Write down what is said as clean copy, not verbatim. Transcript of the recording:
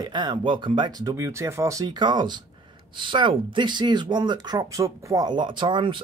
And welcome back to WTF RC Cars. So this is one that crops up quite a lot of times.